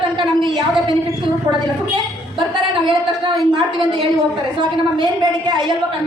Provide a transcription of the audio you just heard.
ತನಕ ನಮಗೆ ಯಾವುದೇ ಬೆನಿಫಿಟ್ಸ್ ಇವ್ರು ಕೊಡೋದಿಲ್ಲ. ಸುಮ್ಮನೆ ಬರ್ತಾರೆ, ನಾವು ಹೇಳಿದ ತಕ್ಷಣ ಹಿಂಗೆ ಮಾಡ್ತೀವಿ ಅಂತ ಹೇಳಿ ಹೋಗ್ತಾರೆ. ಸೊ ಹಾಗೆ ನಮ್ಮ ಮೇನ್ ಬೇಡಿಕೆ ILO.